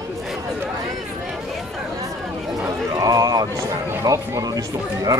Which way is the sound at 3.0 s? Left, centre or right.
Right.